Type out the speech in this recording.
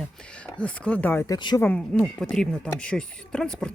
Складаєте, якщо вам, ну, потрібно там щось транспорт.